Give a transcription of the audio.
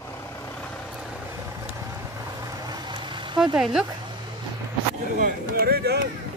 How do I look?